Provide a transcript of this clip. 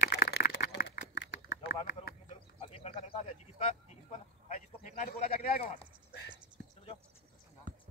जाओ बाद में करो उसमें, चलो। अब एक लड़का लड़का आ गया जी, किसका है जिसको फेंकना है तो गोला जाके ले आएगा वहाँ। चलो जाओ।